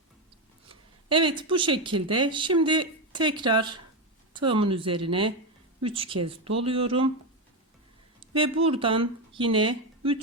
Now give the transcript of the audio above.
Evet, bu şekilde. Şimdi tekrar tığımın üzerine 3 kez doluyorum ve buradan yine 3.